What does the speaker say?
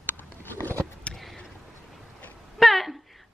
But